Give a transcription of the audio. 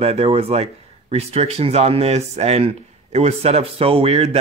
That there was like restrictions on this, and it was set up so weird.